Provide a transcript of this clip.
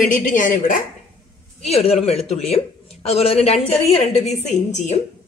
വേണ്ടിയിട്ട് ഞാനിവിടെ ഈ ഒരു തരം വെളുത്തുള്ളിയും അതുപോലെ തന്നെ ചെറിയ 2 പീസ് ഇഞ്ചിയും.